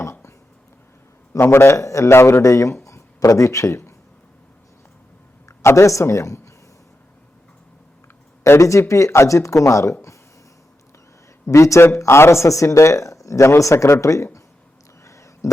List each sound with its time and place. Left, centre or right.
0.0 s a sound: left
1.3 s a man's voice: left
5.5 s speech: left
8.4 s speech: left
11.4 s speech: left
15.0 s a sound: left